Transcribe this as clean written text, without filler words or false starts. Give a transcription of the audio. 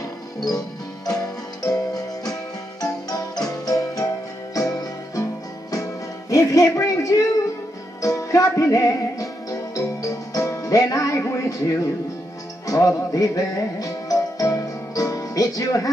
If he brings you happiness, then I wish you all the best. Did you